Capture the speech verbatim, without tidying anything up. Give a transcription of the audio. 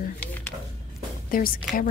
There's Cabernet.